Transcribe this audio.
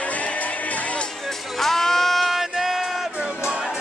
I never wanted.